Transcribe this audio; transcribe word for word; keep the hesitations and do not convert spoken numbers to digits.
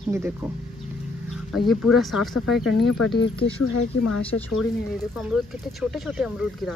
ये देखो, और ये पूरा साफ सफाई करनी है, पर ये केशु है कि महाशय छोड़ ही नहीं रही। देखो अमरूद कितने छोटे छोटे अमरूद गिरा।